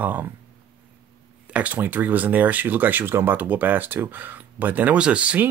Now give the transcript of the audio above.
X-23 was in there. She looked like she was going about to whoop ass too. But then there was a scene.